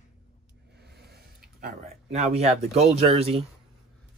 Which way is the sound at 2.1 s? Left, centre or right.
Right.